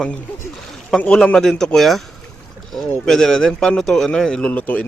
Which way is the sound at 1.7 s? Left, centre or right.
Centre.